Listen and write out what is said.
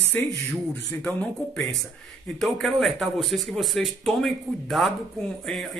Sem juros, então não compensa. Então eu quero alertar vocês que vocês tomem cuidado em